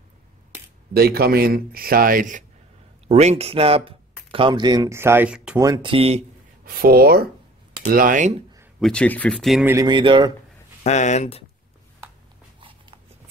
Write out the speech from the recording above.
They come in size, ring snap comes in size 24 line, which is 15 millimeter, and